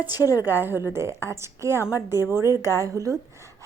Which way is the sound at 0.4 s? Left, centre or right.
Right.